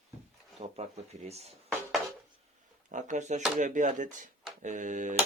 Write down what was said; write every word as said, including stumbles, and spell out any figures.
Topraklı priz. Arkadaşlar, şuraya bir adet e,